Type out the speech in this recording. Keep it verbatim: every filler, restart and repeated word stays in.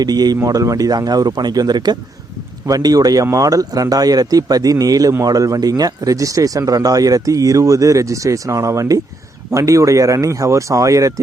DI model வண்டி தாங்க விற்பனைக்கு வந்திருக்கு. வண்டியுடைய மாடல் ரெண்டாயிரத்தி பதினேழு மாடல் வண்டிங்க. ரெஜிஸ்ட்ரேஷன் ரெண்டாயிரத்தி இருபது ரெஜிஸ்ட்ரேஷன் ஆன வண்டி. வண்டியுடைய ரன்னிங் ஹவர்ஸ் ஆயிரத்தி.